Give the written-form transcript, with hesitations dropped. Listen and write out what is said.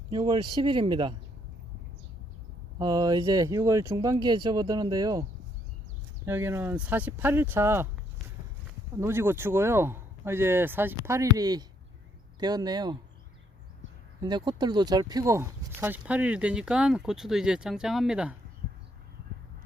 6월 10일입니다. 이제 6월 중반기에 접어드는데요. 여기는 48일차 노지고추고요. 이제 48일이 되었네요. 근데 꽃들도 잘 피고 48일이 되니까 고추도 이제 짱짱합니다.